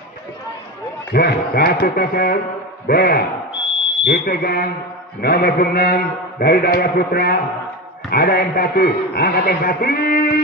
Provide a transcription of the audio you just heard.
Ya, 1-0 bola dipegang nomor 6 dari Daya Putra. Ada Empati, angkat Empati.